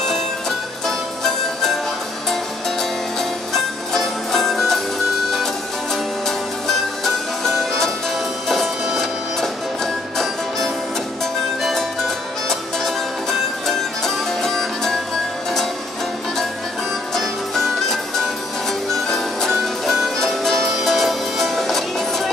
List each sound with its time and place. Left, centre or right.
0.0 s music: centre
2.8 s music: centre
6.2 s music: centre
12.4 s music: centre
17.1 s music: centre